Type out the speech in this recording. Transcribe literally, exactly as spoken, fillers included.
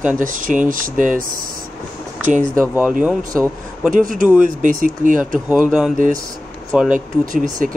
Can just change this, change the volume. So what you have to do is basically you have to hold down this for like two three seconds.